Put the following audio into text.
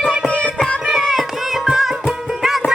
কি যাবে জীবন? না।